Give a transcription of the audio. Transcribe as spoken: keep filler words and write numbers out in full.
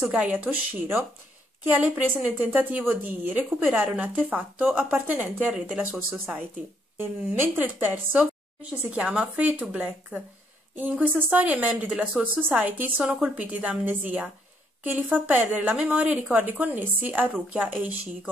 Hitsugaya Toshiro, che è alle prese nel tentativo di recuperare un artefatto appartenente al re della Soul Society. E mentre il terzo invece si chiama Fade to Black. In questa storia i membri della Soul Society sono colpiti da amnesia, che gli fa perdere la memoria e i ricordi connessi a Rukia e Ichigo.